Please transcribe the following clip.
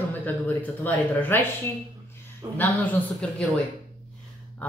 Мы, как говорится, твари дрожащие. Нам нужен супергерой.